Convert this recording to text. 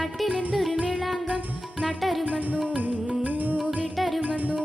നാട്ടിലെന്തൊരു മേളാങ്കം, നാട്ടാരും വന്നു വീട്ടാരും വന്നു.